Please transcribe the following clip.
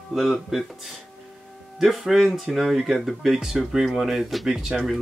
A little bit different, you know, you get the big Supreme on it, the big Champion.